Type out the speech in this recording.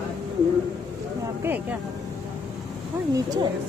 यहाँ पे है क्या? हाँ, नीचे है।